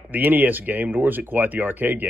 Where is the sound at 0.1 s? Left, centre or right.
Right.